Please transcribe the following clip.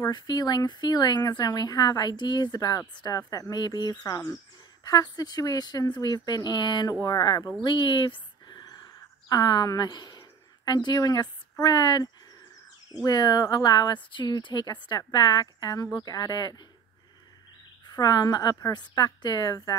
We're feeling feelings and we have ideas about stuff that may be from past situations we've been in or our beliefs. And doing a spread will allow us to take a step back and look at it from a perspective.